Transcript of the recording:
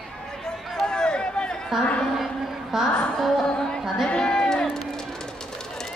3番ファースト種村君。